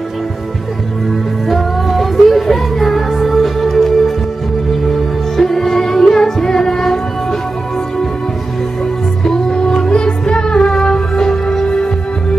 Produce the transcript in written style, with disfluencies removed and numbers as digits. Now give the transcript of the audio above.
Do widzenia, przyjaciele wspólnych spraw.